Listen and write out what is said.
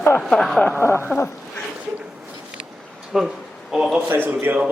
เพราะว่าเขาใส่สูทเดียว.